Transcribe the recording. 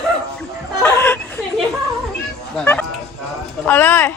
เอาเลย